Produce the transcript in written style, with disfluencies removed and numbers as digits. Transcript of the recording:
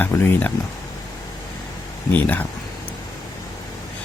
บริเวณดับเนาะ นี่นะครับ